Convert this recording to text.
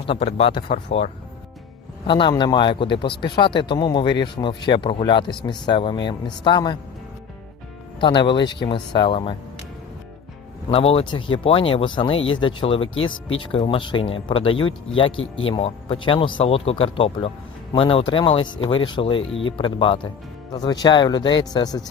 Можна придбати фарфор. А нам немає куди поспішати, тому ми вирішимо ще прогулятись місцевими містами та невеличкими селами. На вулицях Японії восени їздять чоловіки з пічкою в машині, продають які імо, печену солодку картоплю. Ми не утримались і вирішили її придбати. Зазвичай у людей це.